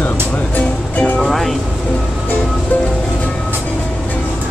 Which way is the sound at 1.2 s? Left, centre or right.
Centre.